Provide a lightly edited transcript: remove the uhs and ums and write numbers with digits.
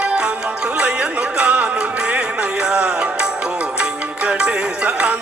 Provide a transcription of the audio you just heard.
పంతులయను కాను నేనయా ఓ వెంకటేశ.